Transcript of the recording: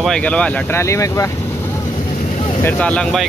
भाई गलवा ला ट्राली में एक बार, फिर चालंग भाई।